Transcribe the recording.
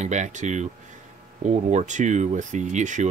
Back to World War II with the issue